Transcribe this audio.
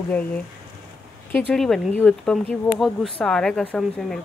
गया ये खिचड़ी बन गई उत्पम की। बहुत गुस्सा आ रहा है कसम से मेरे।